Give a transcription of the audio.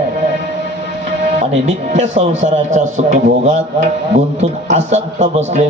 आणि नित्य संसाराच्या सुखभोगात गुंतून आसक्त बसलेले.